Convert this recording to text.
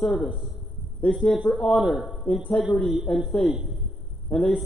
Service. They stand for honor, integrity, and faith. And they